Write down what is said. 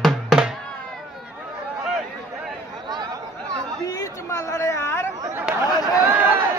बीच में लड़े यार।